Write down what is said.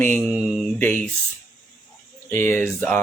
Days is